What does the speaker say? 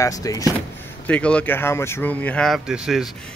Gas station. Take a look at how much room you have. This is